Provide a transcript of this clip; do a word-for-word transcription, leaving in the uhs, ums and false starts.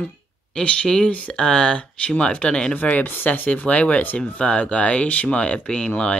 Issues. Uh, she might have done it in a very obsessive way where it's in Virgo. She might have been like,